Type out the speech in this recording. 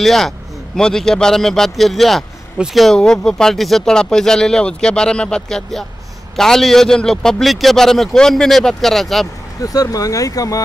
लिया, मोदी के बारे में बात कर दिया, उसके वो पार्टी से थोड़ा पैसा ले लिया, उसके बारे में बात कर दिया। खाली एजेंट लोग पब्लिक के बारे में कौन भी नहीं बात कर रहा साहब। तो सर महंगाई का।